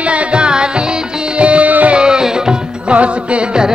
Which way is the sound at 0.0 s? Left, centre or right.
Right.